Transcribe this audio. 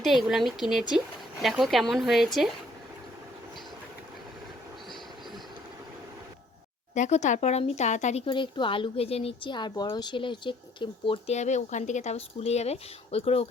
এগুলো আমি কিনেছি, দেখো কেমন হয়েছে। দেখো তারপর আমি তাড়াতাড়ি করে একটু আলু ভেজে নিচ্ছি। আর বড় ছেলে হচ্ছে পড়তে যাবে, ওখান থেকে তারপর স্কুলে যাবে, ওই করে।